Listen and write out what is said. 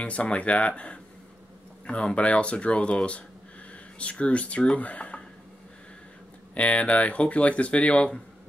Something like that. But I also drove those screws through. And I hope you like this video.